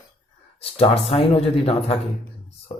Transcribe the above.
star সাইনও যদি না থাকে,